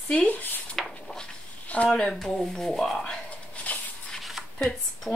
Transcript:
Ici. Oh, le beau bois. Petit point.